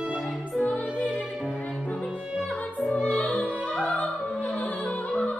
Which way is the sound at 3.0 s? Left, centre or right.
Left.